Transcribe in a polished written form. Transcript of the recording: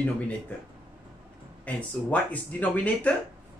Denominator. And so what is denominator?